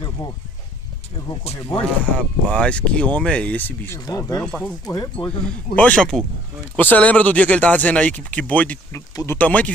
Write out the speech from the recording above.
Eu vou correr boi? Ah, rapaz, que homem é esse, bicho? Eu vou ver o povo correr boi, que eu nunca corri. Ô, Shampoo, você lembra do dia que ele tava dizendo aí que boi do tamanho que